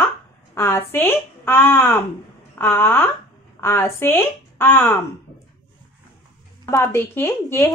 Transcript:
आ से आम, आ से आम। अब आप देखिए, ये।